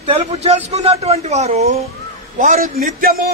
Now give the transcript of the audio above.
తెలుపు చేసుకున్నటువంటి వారు నిత్యము.